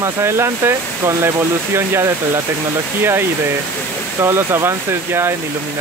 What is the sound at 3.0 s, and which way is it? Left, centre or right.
Speech, right.